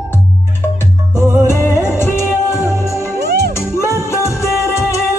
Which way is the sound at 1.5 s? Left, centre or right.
Left.